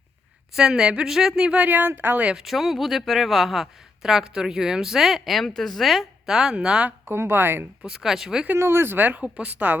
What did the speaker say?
Це не бюджетний варіант, але в чому буде перевага? Трактор UMZ, МТЗ та на комбайн. Пускач викинули, зверху поставили.